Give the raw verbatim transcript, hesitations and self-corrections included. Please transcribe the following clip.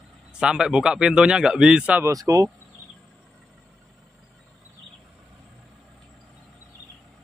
Sampai buka pintunya nggak bisa bosku.